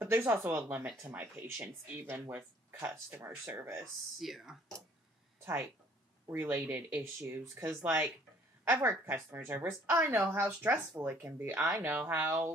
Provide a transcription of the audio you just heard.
But there's also a limit to my patience, even with customer service. Yeah. Type related issues. Because, like, I've worked customer service. I know how stressful it can be. I know how